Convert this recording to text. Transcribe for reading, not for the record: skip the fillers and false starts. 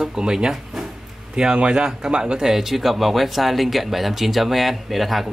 Của mình nhé. Thì ngoài ra các bạn có thể truy cập vào website linhkien789.vn để đặt hàng cũng.